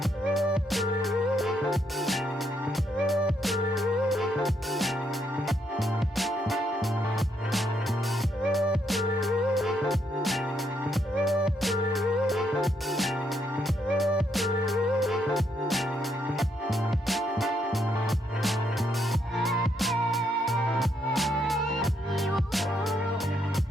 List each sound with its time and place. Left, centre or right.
0.0 s music: centre